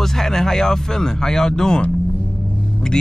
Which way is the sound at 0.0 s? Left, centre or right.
Centre.